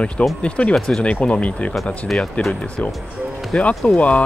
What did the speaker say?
の人で、1人は通常のエコノミーという形でやってるんですよ。で、あとは